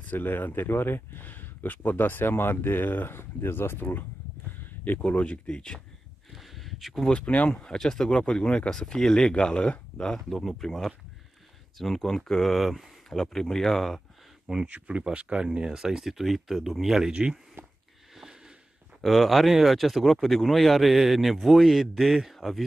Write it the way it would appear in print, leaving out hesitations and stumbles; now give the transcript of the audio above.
Anterioare își pot da seama de dezastrul ecologic de aici. Și cum vă spuneam, această groapă de gunoi, ca să fie legală, da, domnul primar, ținând cont că la primăria municipiului Pașcani s-a instituit domnia legii, această groapă de gunoi are nevoie de aviz.